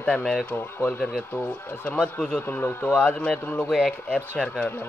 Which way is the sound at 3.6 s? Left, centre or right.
Centre.